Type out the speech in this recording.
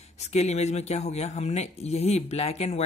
scale image में क्या हो गया, हमने यही ब्लैक एंड